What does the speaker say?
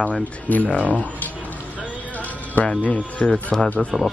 Valentino. Brand new too. It still has this little